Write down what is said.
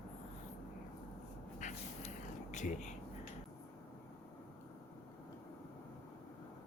โอเค